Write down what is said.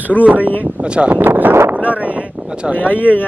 शुरू हो रही है। अच्छा। हम तो किसानों को बुला रहे हैं। अच्छा। आइए।